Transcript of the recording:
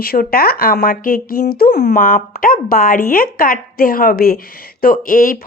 অংশটা আমাকে কিন্তু মাপটা বাড়িয়ে কাটতে হবে। তো এই।